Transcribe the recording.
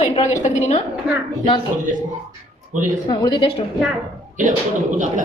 ಎಂಟರೊಳಗೆ ಎಷ್ಟು ತೆಗ್ದಿ ನೀನು? ನಾಲ್ಕು. ಹಾಂ, ಉಳಿದಿದ್ದೆಷ್ಟು?